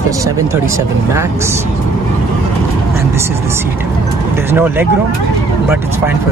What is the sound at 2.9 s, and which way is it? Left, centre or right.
Speech, centre.